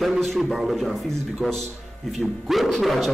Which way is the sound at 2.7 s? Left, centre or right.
Centre.